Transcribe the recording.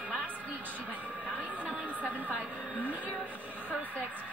Last week she went 9.975, near perfect.